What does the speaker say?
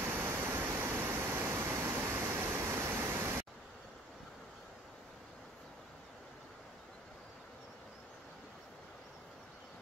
(no speech)